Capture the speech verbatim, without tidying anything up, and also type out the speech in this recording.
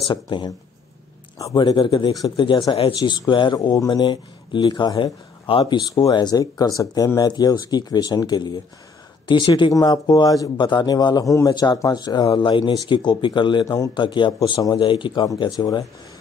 सकते हैं। आप बड़े करके देख सकते हैं, जैसा H square O मैंने लिखा है, आप इसको ऐसे कर सकते हैं मैथ या उसकी इक्वेशन के लिए। तीसरी ट्रिक मैं आपको आज बताने वाला हूँ। मैं चार पांच लाइनें इसकी कॉपी कर लेता हूँ ताकि आपको समझ आए कि काम कैसे हो रहा है।